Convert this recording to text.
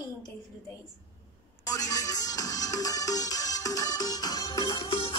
Y que disfrutéis.